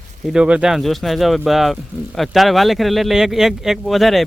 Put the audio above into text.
હીડો કરતા જોશના જાવ તારે વાલે ખરે એટલે એક એક એક વધારે.